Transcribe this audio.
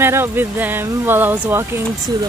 Met up with them while I was walking to the